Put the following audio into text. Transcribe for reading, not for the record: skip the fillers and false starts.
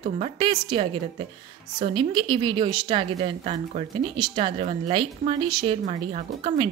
ತುಂಬ ಟೇಸ್ಟಿಯಾಗಿರುತ್ತೆ. ಸೊ ನಿಮಗೆ ಈ ವಿಡಿಯೋ ಇಷ್ಟ ಆಗಿದೆ ಅಂತ ಅಂದ್ಕೊಳ್ತೀನಿ. ಇಷ್ಟ ಆದರೆ ಒಂದು ಲೈಕ್ ಮಾಡಿ, ಶೇರ್ ಮಾಡಿ ಹಾಗೂ ಕಮೆಂಟ್.